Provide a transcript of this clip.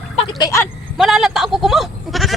Bakit gayaan? Malalanta ang kuko mo.